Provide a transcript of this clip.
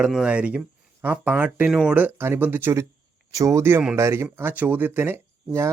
പാടുന്നതായിരിക്കും. ആ പാട്ടിനോട് അനുബന്ധിച്ചൊരു ചോദ്യമുണ്ടായിരിക്കും. ആ ചോദ്യത്തിന് ഞാൻ.